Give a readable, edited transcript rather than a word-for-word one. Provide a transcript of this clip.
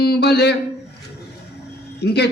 బలే. ఇంకే.